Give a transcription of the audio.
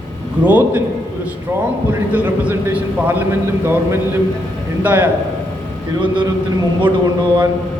ഗ്രോത്തിന് ഒരു strong political representation പാർലമെൻറ്റിലും ഗവൺമെൻറ്റിലും ഉണ്ടായാൽ തിരുവനന്തപുരത്തിന് മുമ്പോട്ട് കൊണ്ടുപോകാൻ.